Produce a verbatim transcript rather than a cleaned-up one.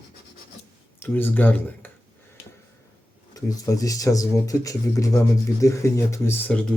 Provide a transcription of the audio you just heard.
Tu jest garnek. Tu jest dwadzieścia złotych. Czy wygrywamy dwie dychy? Nie, tu jest serduszko.